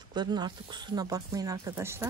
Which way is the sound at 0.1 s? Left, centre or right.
Centre.